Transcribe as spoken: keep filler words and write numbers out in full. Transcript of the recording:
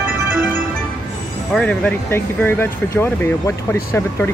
All right, everybody, thank you very much for joining me at one twenty-seven thirty.